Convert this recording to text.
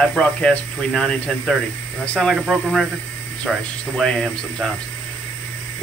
Broadcast between 9 and 10:30. Do I sound like a broken record? I'm sorry, it's just the way I am sometimes.